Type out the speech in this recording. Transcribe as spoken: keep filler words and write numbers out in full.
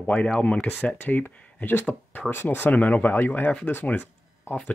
White Album on cassette tape, and just the personal sentimental value I have for this one is off the